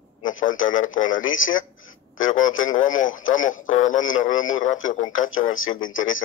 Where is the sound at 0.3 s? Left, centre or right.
Left.